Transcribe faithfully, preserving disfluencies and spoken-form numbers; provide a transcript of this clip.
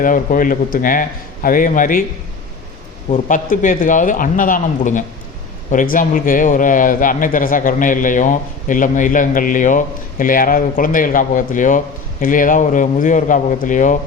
ஏதாவது ஒரு கோயிலில் குத்துங்க. அதே மாதிரி ஒரு பத்து பேர்த்துக்காவது அன்னதானம் கொடுங்க. ஒரு எக்ஸாம்பிளுக்கு ஒரு அன்னை தெரசா கருணை இல்லையோ இல்லை இல்லங்கள்லையோ இல்லை யாராவது குழந்தைகள் காப்பகத்துலேயோ இல்லை ஏதாவது ஒரு முதியோர் காப்பகத்துலேயோ.